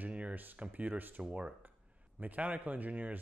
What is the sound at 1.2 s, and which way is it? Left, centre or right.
Speech, right.